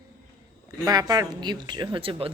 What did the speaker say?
বাপার gift হচ্ছে।